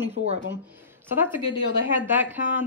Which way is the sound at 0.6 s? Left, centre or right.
Centre.